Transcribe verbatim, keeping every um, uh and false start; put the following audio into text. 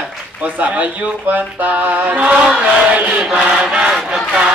พอสับอายุควันตา น้องเอ๋ยที่มานั่งทำตา